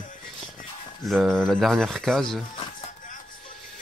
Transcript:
La dernière case.